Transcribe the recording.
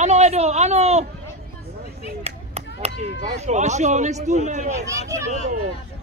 Ano, Edo, ano! Vašo, nestůjme!